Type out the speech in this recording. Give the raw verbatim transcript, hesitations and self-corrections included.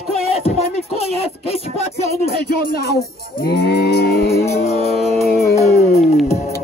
Conhece, mas me conhece quem te bateu no regional.